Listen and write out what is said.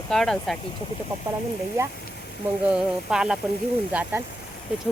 काढांसाठी छकूच्या पप्पाला म्हणलं या मग पाला पण घेऊन जातात. तर.